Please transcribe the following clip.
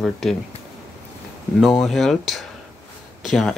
Everything. No health, can't.